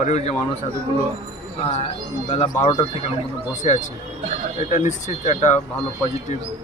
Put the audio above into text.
পরেও যে মানুষ এতগুলো বেলা 12টা থেকে এখন পর্যন্ত বসে আছে, এটা নিশ্চিত একটা ভালো পজিটিভ।